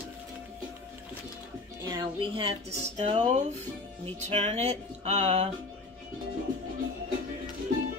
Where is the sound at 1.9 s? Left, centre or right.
Centre.